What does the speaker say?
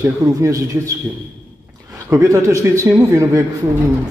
Również z dzieckiem. Kobieta też więc nie mówi, no bo jak